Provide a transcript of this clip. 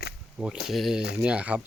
โอเคเนี่ยครับ